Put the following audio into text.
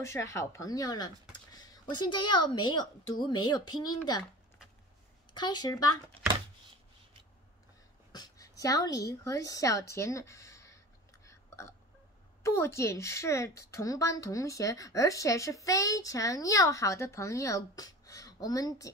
是好朋友了。我现在要没有读没有拼音的，开始吧。小李和小田不仅是同班同学，而且是非常要好的朋友。我们。